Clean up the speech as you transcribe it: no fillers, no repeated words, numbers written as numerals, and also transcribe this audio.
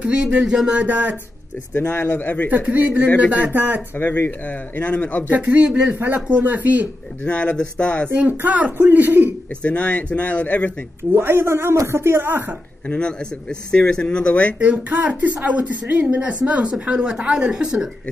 تكذيب للجمادات. It's denial of تكذيب للنباتات. Of every inanimate object. تكذيب للفلك وما فيه. Denial of the stars. إنكار كل شيء. It's denial of everything. وأيضا أمر خطير آخر. And another, it's serious in another way. إنكار 99 من أسمائه سبحانه وتعالى الحسنى.